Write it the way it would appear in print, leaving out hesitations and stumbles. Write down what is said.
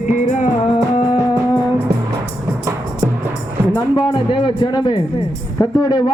என் அன்பான தேவ ஜனமே, கர்த்தருடைய.